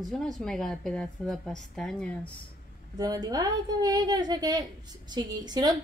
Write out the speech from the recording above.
És unes mega pedazo de pestanyes. Tothom em diu: "Ai, que bé, que no sé què". O sigui, si no.